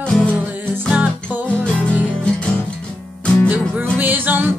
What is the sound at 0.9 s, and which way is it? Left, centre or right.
Music, right.